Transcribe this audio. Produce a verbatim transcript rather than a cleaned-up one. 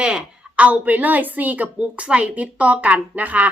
เอาไปเลยสี่กระปุกใส่ติดต่อกันนะคะ